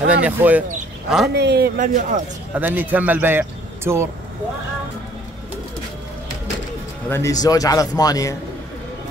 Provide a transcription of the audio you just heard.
هذني أخوي، هذني مبيوعات. هذني تم البيع تور. هذني الزوج على 8.